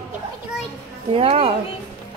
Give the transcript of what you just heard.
Yeah.